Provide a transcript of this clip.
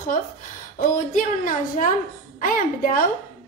خف وديروا لنا j'aime. ايا نبداو.